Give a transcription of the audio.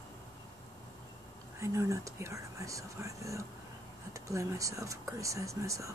I know not to be hard on myself either, though. Not to blame myself or criticize myself.